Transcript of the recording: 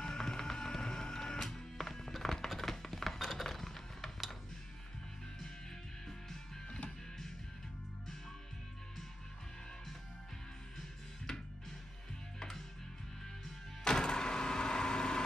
(no speech)